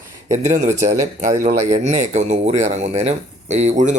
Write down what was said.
എന്തിനെന്ന് വെച്ചാൽ അതിലുള്ള എണ്ണയൊക്കെ ഒന്ന് ഊറി ഇറങ്ങുന്നതിനും ഈ ഉഴുന്ന്.